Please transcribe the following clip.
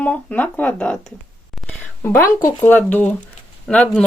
Накладати. Банку кладу на дно.